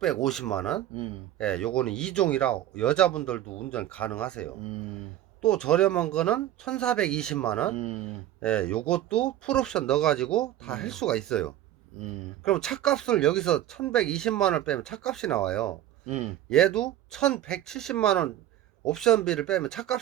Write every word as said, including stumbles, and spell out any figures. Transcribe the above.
육백오십만 원. 음. 예, 요거는 이종이라 여자분들도 운전 가능하세요. 음. 또 저렴한 거는 천사백이십만 원. 음. 예, 요것도 풀옵션 넣어가지고 다 음. 할 수가 있어요. 음. 그럼 차값을 여기서 천백이십만 원 빼면 차값이 나와요. 음. 얘도 천백칠십만 원 옵션비를 빼면 차값.